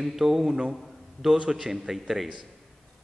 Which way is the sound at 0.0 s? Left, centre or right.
Centre.